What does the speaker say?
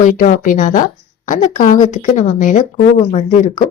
போயிட்டோம் அப்படின்னா தான் அந்த காகத்துக்கு நம்ம மேல கோபம் வந்து இருக்கும்.